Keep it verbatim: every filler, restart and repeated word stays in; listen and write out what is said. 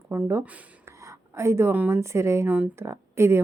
ಅಂದ್ಕೊಂಡು ಇದು ಅಮ್ಮನ ಸೀರೆ ಏನೋ ಒಂಥರ ಇದೆ.